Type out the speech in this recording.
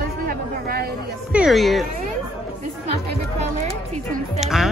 We have a variety of Period. This is my favorite color, T27.